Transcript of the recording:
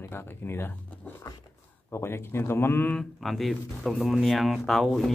Mereka kayak gini dah. Pokoknya gini temen, nanti temen-temen yang tahu ini.